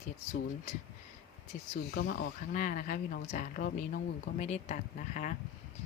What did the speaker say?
70 70 ก็มาออกข้างหน้านะคะ พี่น้องจ๋ารอบนี้น้องวึงก็ไม่ได้ตัดนะคะ